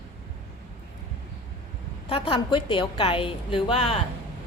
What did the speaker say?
ถ้าทำก๋วยเตี๋ยวไก่หรือว่า